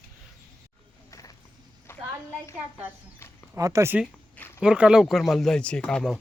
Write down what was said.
चाललाय की आता. आताशी का लवकर मला जायची कामावर.